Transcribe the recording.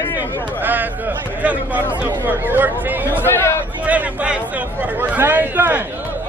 Tell him about himself first. 14. Tell him about himself first. Same thing.